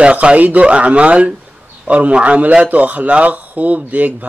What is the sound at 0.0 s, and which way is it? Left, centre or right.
Speech, right.